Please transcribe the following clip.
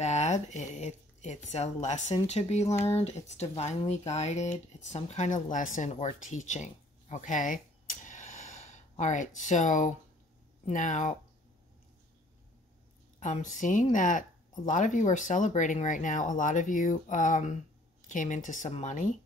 Bad. It's a lesson to be learned. It's divinely guided. It's some kind of lesson or teaching. Okay. All right. So now I'm seeing that a lot of you are celebrating right now. A lot of you came into some money.